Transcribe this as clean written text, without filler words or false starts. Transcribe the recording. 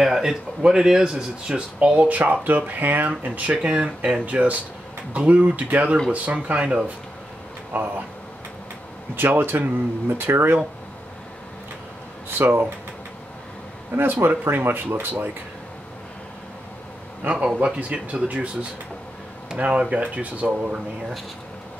Yeah, what it is, is it's just all chopped up ham and chicken and just glued together with some kind of gelatin material. So, and that's what it pretty much looks like. Uh-oh, Lucky's getting to the juices. Now I've got juices all over me here.